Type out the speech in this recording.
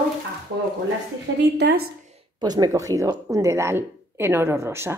A juego con las tijeritas, pues me he cogido un dedal en oro rosa.